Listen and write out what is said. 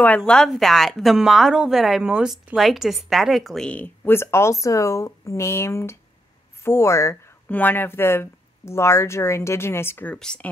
I love that. The model that I most liked aesthetically was also named for one of the larger indigenous groups.